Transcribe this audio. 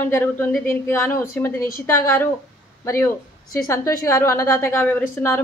జరుగుతుంది. దీనికి గాను శ్రీమతి నిషిత గారు మరియు శ్రీ సంతోష్ గారు అన్నదాతగా వివరిస్తున్నారు.